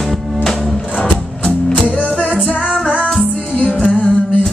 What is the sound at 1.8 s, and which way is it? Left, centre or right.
Music, left.